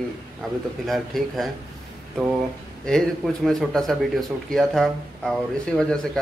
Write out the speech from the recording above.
अभी तो फ़िलहाल ठीक है। तो यही कुछ मैं छोटा सा वीडियो शूट किया था और इसी वजह से।